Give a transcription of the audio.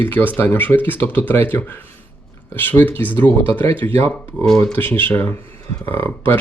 Тільки останню швидкість, тобто третю. Швидкість другу та третю я, точніше, першу.